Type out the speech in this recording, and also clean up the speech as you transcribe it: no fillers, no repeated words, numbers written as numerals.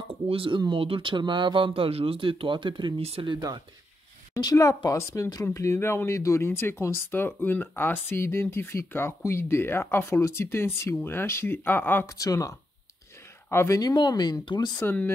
Uz în modul cel mai avantajos de toate premisele date. Cincilea pas pentru împlinirea unei dorințe constă în a se identifica cu ideea, a folosi tensiunea și a acționa. A venit momentul să ne